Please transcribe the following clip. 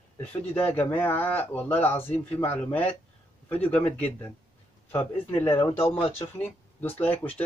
الفيديو ده يا جماعة والله العظيم فيه معلومات، فيديو جامد جدا. فباذن الله لو انت أول مرة تشوفني دوس like واشترك.